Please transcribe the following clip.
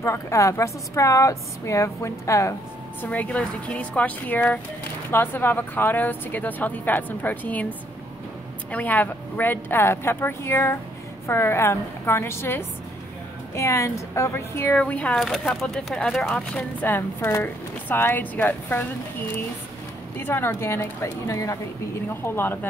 Brussels sprouts. We have some regular zucchini squash here. Lots of avocados to get those healthy fats and proteins. And we have red pepper here for garnishes. And over here we have a couple different other options for sides. You got frozen peas. These aren't organic, but you know you're not going to be eating a whole lot of them.